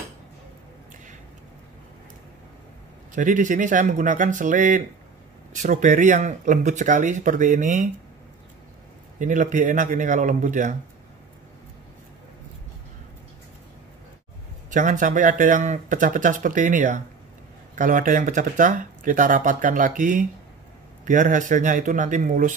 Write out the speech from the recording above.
Jadi di sini saya menggunakan selai stroberi yang lembut sekali seperti ini. Ini lebih enak ini kalau lembut ya. Jangan sampai ada yang pecah-pecah seperti ini ya. Kalau ada yang pecah-pecah, kita rapatkan lagi biar hasilnya itu nanti mulus.